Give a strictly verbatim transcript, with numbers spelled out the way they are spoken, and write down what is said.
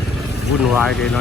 วุ่นวายเลยเนาะ.